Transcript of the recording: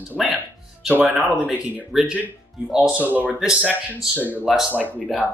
To land. So by not only making it rigid, you've also lowered this section so you're less likely to have